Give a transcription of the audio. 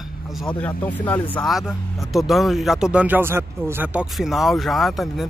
As rodas já estão finalizadas. Já tô dando já os retoques final já, tá entendendo?